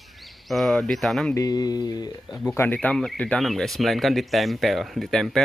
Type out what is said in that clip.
Ditanam di, bukan ditanam guys, melainkan ditempel.